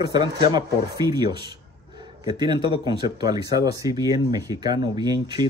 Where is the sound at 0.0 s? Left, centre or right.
Centre.